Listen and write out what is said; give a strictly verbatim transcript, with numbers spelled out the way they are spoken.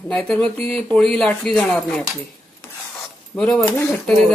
नाहीतर मग ती पोळी लाटली जाणार नाही आपली, बरोबर ना? घट्ट नाही.